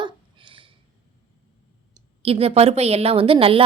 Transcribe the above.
இந்த பருப்பை எல்லாம் வந்து நல்லா